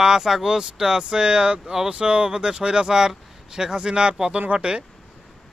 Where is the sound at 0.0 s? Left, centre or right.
Centre.